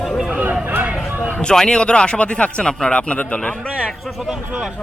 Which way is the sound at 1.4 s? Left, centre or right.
Centre.